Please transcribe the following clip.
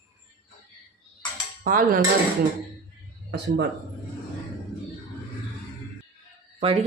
பால் நல்லா இருக்குங்க, பசும்பால்.